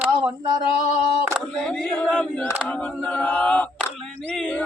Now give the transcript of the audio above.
రావన్నరా.